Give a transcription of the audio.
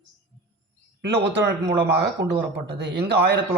இல்லை உத்தரவு மூலமாக கொண்டு வரப்பட்டது. எங்கே?